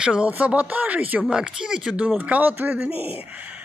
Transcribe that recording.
Sabotage of my activity do not count with me.